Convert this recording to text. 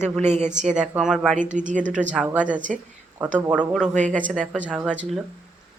ভুলেই গেছি। দেখো আমার বাড়ির দুই দিকে দুটো ঝাউ গাছ আছে, কত বড় বড় হয়ে গেছে দেখো ঝাউ গাছগুলো।